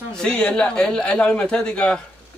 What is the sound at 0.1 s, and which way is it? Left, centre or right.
Speech, centre.